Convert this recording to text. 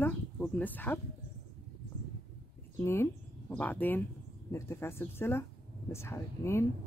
وبنسحب 2، وبعدين نرتفع سلسلة، نسحب 2.